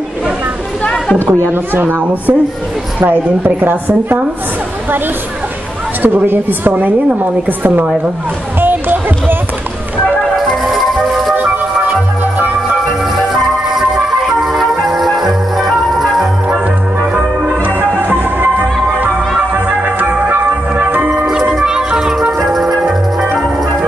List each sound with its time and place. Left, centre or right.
1.5 s a woman's voice: right
6.0 s a woman's voice: right
8.5 s music: right
10.3 s music: centre
13.3 s music: centre
17.6 s music: right
19.5 s music: right
21.6 s music: centre
22.4 s music: centre